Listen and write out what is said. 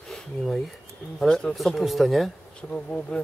Nie ma ich. Ale są puste, nie? Trzeba byłoby.